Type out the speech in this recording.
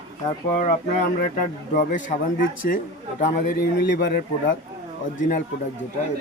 তারপর আপনার আমরা একটা ডবের সাবান দিচ্ছি, এটা আমাদের ইউনিলিভারের product, original product যেটা।